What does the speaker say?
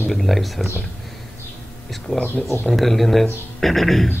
With live server, इसको आपने open कर लेना है।